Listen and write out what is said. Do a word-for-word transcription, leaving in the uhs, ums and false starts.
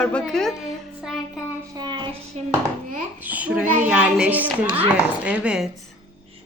Bakın. Evet arkadaşlar, şimdi Şuraya yerleştireceğiz. Evet.